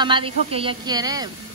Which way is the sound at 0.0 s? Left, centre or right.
Centre.